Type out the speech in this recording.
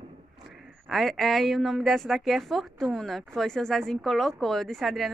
Aí o nome dessa daqui é Fortuna, que foi seu Zezinho que colocou. Eu disse a Adriana.